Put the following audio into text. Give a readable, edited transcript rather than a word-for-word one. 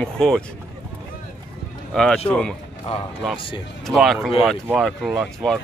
خوت. انتوما. تبارك الله تبارك الله تبارك.